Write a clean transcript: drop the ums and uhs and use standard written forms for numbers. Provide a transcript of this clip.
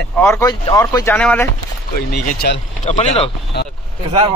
और कोई जाने वाले? कोई नहीं है, चल। अपन ही लोग।